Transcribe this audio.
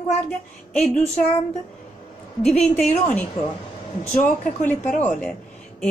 Avanguardia, e Duchamp diventa ironico, gioca con le parole.